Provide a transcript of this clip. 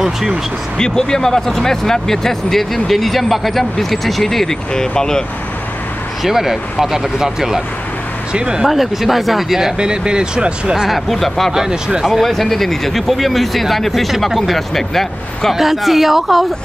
Komşuymuşuz. Wir probieren mal, was er zum Essen hat. Wir testen. Dedim, deneyeceğim, bakacağım. Biz geçen şeyde yedik balığı. Şey var ya, pazarda kızartıyorlar. Şey mi? Balık Köşede pazar. Belediyede. Bele şurası. Ha, burada pardon. Aynen şurası. Ama bu el sende deneyeceğiz. Wir probieren mal Hüseyin seine Fische, mal gucken, wie das schmeckt, ne? Komm. Kannst du hier auch aus.